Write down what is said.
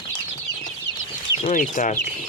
No i tak.